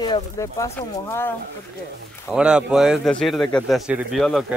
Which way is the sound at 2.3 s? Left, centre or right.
Centre.